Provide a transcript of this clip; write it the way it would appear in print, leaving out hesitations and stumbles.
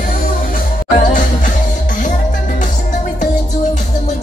I had a premonition that we fell into a rhythm.